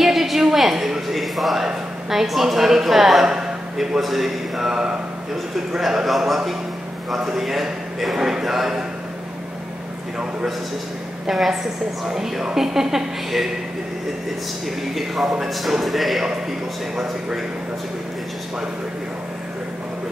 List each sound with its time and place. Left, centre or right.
0.0 s a sound: centre
2.0 s a man's voice: centre
3.3 s a sound: centre
3.7 s a man's voice: centre
11.2 s a man's voice: centre
15.0 s a man's voice: centre
15.4 s music: centre
16.9 s a man's voice: centre